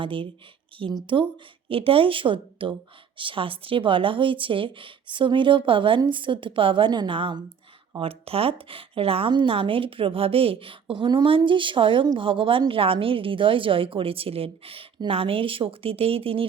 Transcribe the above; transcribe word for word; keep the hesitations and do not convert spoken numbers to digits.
আমাদের, কিন্তু এটাই সত্য। শাস্ত্রে বলা হয়েছে, সুমির পবন সুত পবন নাম, অর্থাৎ রাম নামের প্রভাবে হনুমানজি স্বয়ং ভগবান রামের হৃদয় জয় করেছিলেন। নামের শক্তিতেই তিনি।